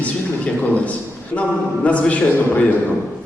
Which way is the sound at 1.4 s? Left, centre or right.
Left.